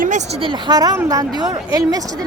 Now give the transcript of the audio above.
Mescid-i Haram'dan diyor El Mescid-i.